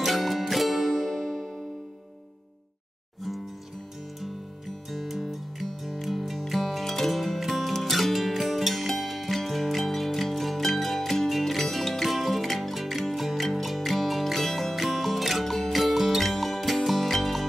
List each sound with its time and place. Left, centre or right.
0.0 s music: centre
4.2 s music: centre